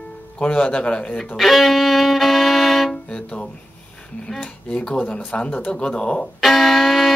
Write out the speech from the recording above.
これはだからA コードの3度と5度。